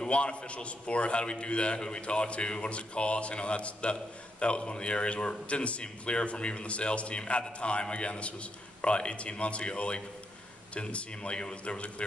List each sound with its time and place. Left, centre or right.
0.1 s a man's voice: left